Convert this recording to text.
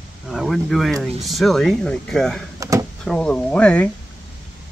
And I wouldn't do anything silly like throw them away.